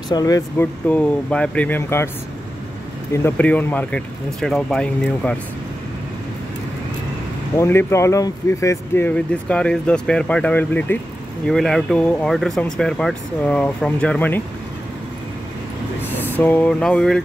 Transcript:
It's always good to buy premium cars in the pre-owned market instead of buying new cars. Only problem we face with this car is the spare part availability. You will have to order some spare parts from Germany. So now we will